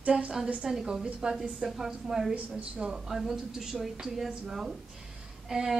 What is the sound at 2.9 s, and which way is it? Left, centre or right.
A woman's voice, centre.